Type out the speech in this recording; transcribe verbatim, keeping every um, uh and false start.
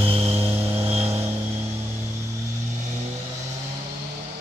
(no speech)